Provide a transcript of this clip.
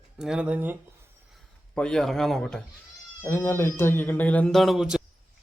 ഞാനത് ഇനി പയ്യെ ഇറങ്ങാൻ നോക്കട്ടെ. അതിന് ഞാൻ ലേറ്റ് ആക്കിയിട്ടുണ്ടെങ്കിൽ എന്താണ് പൂച്ച?